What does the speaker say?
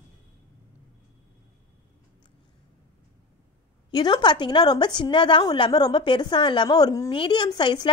இதுவும் பார்த்தீங்கன்னா ரொம்ப சின்னதாகவும் இல்லாமல் ரொம்ப பெருசாகவும் இல்லாமல் ஒரு மீடியம் சைஸில்.